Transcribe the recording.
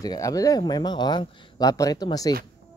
Apa ya, memang orang lapar itu masih.